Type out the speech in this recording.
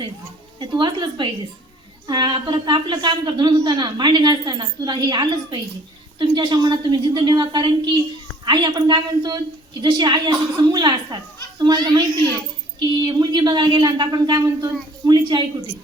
ते तू वाचलंच पाहिजेस. परत आपलं काम कर, धुणं धुताना, भांडे घासताना तुला हे आलंच पाहिजे. तुमच्या अशा मनात तुम्ही जिद्द ठेवा, कारण की आई, आपण काय म्हणतो की जशी आई असते तसं मुलं असतात. तुम्हाला तर माहिती आहे की मुलगी बघायला गेल्यानंतर आपण काय म्हणतो, मुलीची आई कुठे?